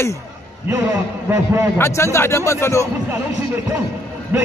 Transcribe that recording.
An canza damban salo. Fuska laushi mai kyau.